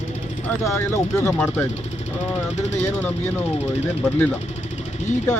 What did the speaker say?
ಆಗ ಎಲ್ಲ ಉಪಯೋಗ ಮಾಡ್ತಾಯಿದ್ರು. ಅದರಿಂದ ಏನು ನಮಗೇನು ಇದೇನು ಬರಲಿಲ್ಲ. ಈಗ.